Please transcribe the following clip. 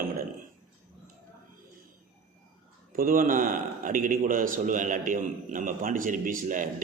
வளமுடன். பொதுவாக நான் அடிக்கடி கூட சொல்லுவேன் எல்லாட்டையும், நம்ம பாண்டிச்சேரி பீச்சில்.